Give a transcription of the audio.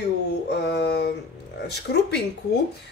škrupinku.